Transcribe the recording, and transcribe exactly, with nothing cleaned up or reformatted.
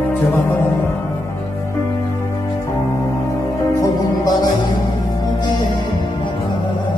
序盤こぶんばな夢。